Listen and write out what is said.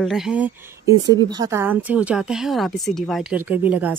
रहे हैं, इनसे भी बहुत आराम से हो जाता है और आप इसे डिवाइड कर कर भी लगा।